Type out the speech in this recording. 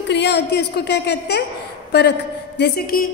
क्रिया होती है उसको क्या कहते हैं? परख। जैसे कि।